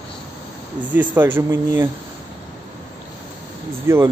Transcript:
Здесь также мы не сделали.